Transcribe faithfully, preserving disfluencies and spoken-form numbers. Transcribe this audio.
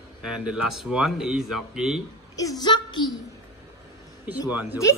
And the last one is Zoki. It's Zoki. Which one? This.